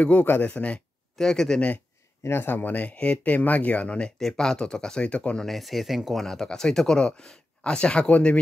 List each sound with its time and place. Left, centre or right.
0.0 s speech: left
1.1 s speech: centre
2.2 s speech: left
2.5 s speech: left
4.2 s speech: centre
5.4 s speech: centre
6.2 s speech: centre